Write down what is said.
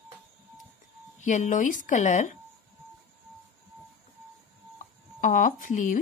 Yellowish color of leaves.